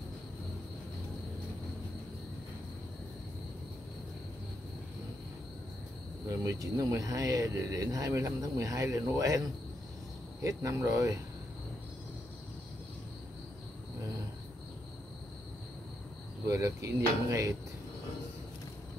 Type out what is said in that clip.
Rồi 19 tháng 12 đến 25 tháng 12 là Noel, hết năm rồi. Vừa là kỷ niệm ngày.